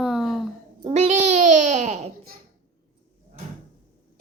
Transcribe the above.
Blade.